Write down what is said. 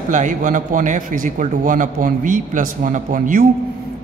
Apply 1 upon f is equal to 1 upon v plus 1 upon u.